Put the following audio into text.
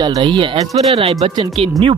चल रही है। ऐश्वर्या राय बच्चन के न्यू।